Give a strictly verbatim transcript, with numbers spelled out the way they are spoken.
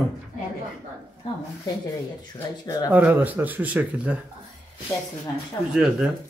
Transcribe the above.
Evet. Tamam, tencere yeri şuraya şuraya. Arkadaşlar şu şekilde Kesilmemiş ama. Güzel de.